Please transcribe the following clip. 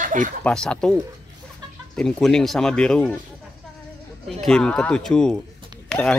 IPA 1, tim kuning sama biru. Game ketujuh terakhir.